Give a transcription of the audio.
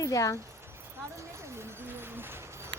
द्या. काढून नाही ठेवली मी ती.